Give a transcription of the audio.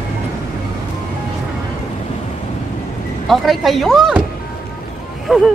Okay kayo!